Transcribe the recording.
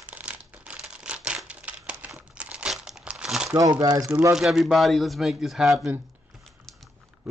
Let's go, guys. Good luck, everybody. Let's make this happen.